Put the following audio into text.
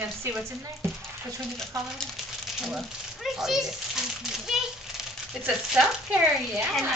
See what's in there? Which one did it fall out of? Hello. I'll eat it. It's a sucker, yeah.